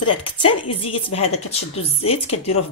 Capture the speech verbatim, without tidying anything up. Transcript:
زريعه الكتان يزيت بهذا، كتشدوا الزيت كديروه.